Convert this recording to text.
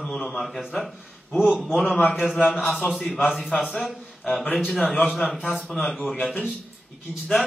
Monomarkazlar. Bu monomarkazlarning asosiy vazifasi birinchidan yoshlarni kasb hunarga o'rgatish, ikkinchidan.